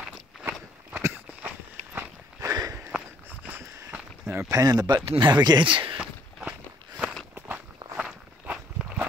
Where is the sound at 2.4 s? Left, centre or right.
Right.